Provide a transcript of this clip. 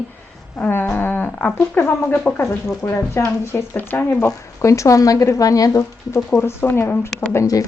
A pówkę Wam mogę pokazać w ogóle. Wzięłam dzisiaj specjalnie, bo kończyłam nagrywanie do kursu. Nie wiem, czy to będzie.